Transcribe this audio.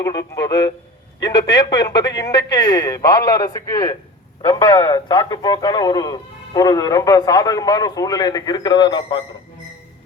கொண்டிருக்கும் போது இந்த தீர்ப்பு என்பது இன்றைக்கு மாநில அரசுக்கு ரொம்ப சாக்கு போக்கான ஒரு ரொம்ப சாதகமான சூழ்நிலை இன்னைக்கு இருக்கிறதா நான் பார்க்கிறோம்.